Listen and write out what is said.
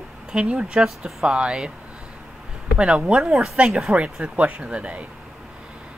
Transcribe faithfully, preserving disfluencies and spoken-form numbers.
Can you justify... Wait, no, one more thing before we get to the question of the day.